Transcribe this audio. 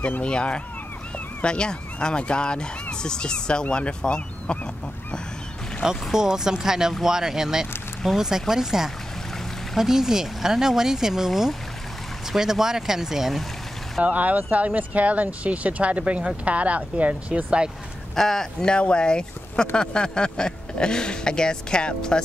Than we are. But yeah, oh my God, this is just so wonderful. Oh cool, some kind of water inlet. I was like, what is that? What is it? I don't know, what is it, Moo? It's where the water comes in. So I was telling Miss Carolyn she should try to bring her cat out here, and she was like, no way. I guess cat plus